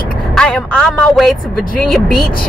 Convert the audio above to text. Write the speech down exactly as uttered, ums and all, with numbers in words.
I am on my way to Virginia Beach.